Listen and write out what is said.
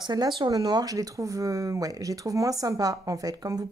Celles-là sur le noir, je les trouve, ouais, je les trouve moins sympas en fait. Comme vous